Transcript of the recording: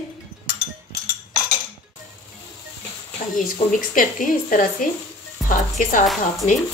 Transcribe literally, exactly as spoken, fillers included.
आइए इसको मिक्स करते हैं। इस तरह से हाथ के साथ आपने।